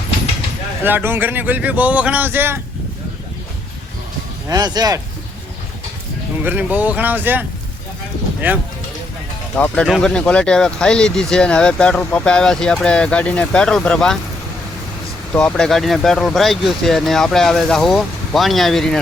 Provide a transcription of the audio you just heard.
એટલે આ ડુંગરની ગુલ્ફી બહુ વખણાવ છે. હે શેઠ, ડુંગરની બહુ વખણાવ છે એમ. તો આપણે ડુંગરની ક્વોલિટી હવે ખાઈ લીધી છે અને હવે પેટ્રોલ પંપે આવ્યા છીએ આપણે ગાડીને પેટ્રોલ ભરવા. તો આપણે ગાડીને પેટ્રોલ ભરાઈ ગયું છે અને આપણે હવે જાહું વાણિયા વીરીને.